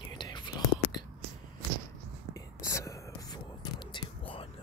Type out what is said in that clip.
New day vlog. It's 4:21.